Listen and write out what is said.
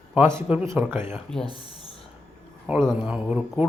பாசிப்பருப்பு சுரக்காயா? எஸ். அவ்வளோதானா? ஒரு கூ.